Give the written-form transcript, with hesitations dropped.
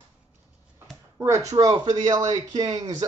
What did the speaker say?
Retro for the LA Kings